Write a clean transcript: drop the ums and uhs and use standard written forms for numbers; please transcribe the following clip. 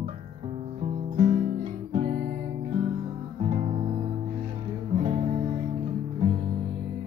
(no speech)